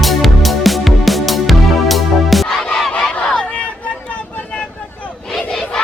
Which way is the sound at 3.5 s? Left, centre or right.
Left.